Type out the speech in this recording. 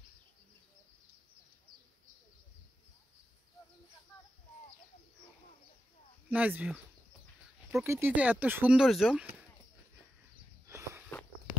Nice view. প্রকৃতিতে এত সৌন্দর্য।